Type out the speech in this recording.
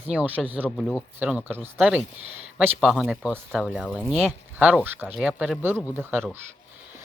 З нього щось зроблю. Все одно кажу, старий. Бач, пагони пооставляла. Ні, хорош, каже, я переберу, буде хорош.